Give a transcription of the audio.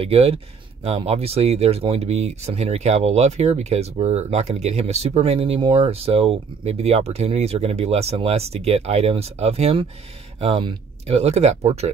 Good. Obviously, there's going to be some Henry Cavill love here because we're not going to get him as Superman anymore. So maybe the opportunities are going to be less and less to get items of him. But look at that portrait.